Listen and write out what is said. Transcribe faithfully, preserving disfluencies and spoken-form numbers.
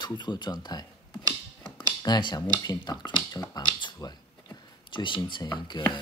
突出的状态。刚才小木片挡住，就拔不出来，就形成一个。